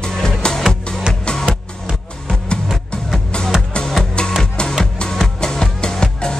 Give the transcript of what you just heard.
(no speech)